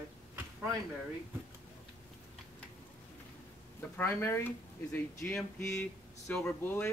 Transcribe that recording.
Primary. The primary is a GMP Silver Bullet.